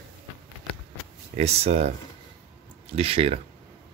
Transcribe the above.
Essa lixeira.